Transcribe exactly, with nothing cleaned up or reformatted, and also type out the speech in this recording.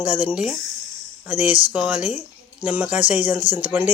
కదండి, అది వేసుకోవాలి. నిమ్మకాయ సైజ్ అంత చింతపండు.